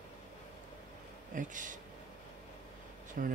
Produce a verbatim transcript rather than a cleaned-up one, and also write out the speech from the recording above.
X sama.